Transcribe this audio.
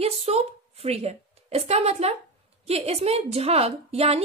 ये soap free है। इसका मतलब कि इसमें झाग यानी